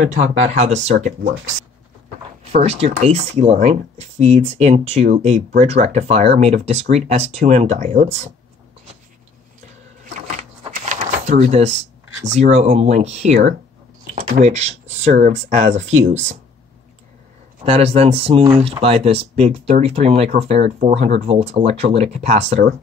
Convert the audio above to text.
To talk about how the circuit works. First, your AC line feeds into a bridge rectifier made of discrete S2M diodes through this 0 ohm link here, which serves as a fuse. That is then smoothed by this big 33 microfarad 400 volt electrolytic capacitor.